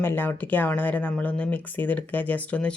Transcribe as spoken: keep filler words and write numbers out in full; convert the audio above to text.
എല്ലായിടത്തേക്കും ആവണ വരെ നമ്മളൊന്ന് മിക്സ് ചെയ്തെടുക്കുക. ജസ്റ്റ് ഒന്ന്.